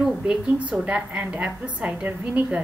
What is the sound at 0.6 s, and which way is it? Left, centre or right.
A woman's voice, centre.